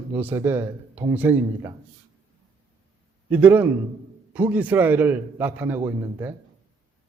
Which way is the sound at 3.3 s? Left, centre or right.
Centre.